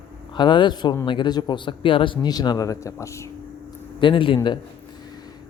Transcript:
Hararet sorununa gelecek olursak bir araç niçin hararet yapar denildiğinde.